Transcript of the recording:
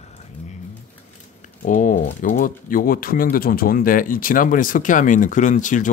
오, 요거 투명도 좀 좋은데, 이 지난번에 석회암에 있는 그런 질.